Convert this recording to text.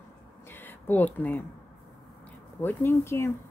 Плотные. Плотненькие.